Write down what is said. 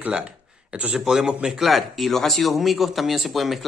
Mezclar. Entonces podemos mezclar, y los ácidos húmicos también se pueden mezclar.